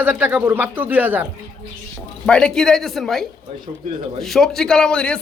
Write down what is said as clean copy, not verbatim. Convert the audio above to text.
টাকা পড়বে, মাত্র 2000। ভাই, এটা কি দিতেছেন ভাই? ভাই, সবজি রেসার ভাই। সবজি কালার মধ্যে।